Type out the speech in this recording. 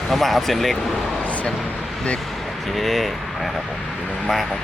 มาม่าเอาเส้นเล็ก เส้นเล็ก โอเคนะครับผมเป็นมาม่าของ